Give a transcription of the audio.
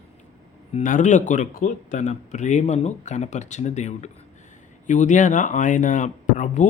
నరుల కొరకు తన ప్రేమను కనపరిచిన దేవుడు. ఈ ఉదయాన ఆయన ప్రభు.